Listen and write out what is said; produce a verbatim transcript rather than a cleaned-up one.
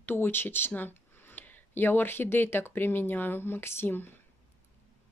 Точечно. Я у орхидей так применяю, Максим.